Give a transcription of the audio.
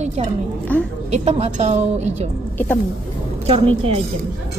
Чёрный. Ah? Hitam atau hijau? Hitam. Чёрный чай aja.